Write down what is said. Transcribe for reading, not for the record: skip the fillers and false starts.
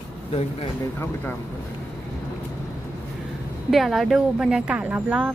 เดินเดินเข้าไปตาม เดี๋ยวเราดูบรรยากาศรอบๆ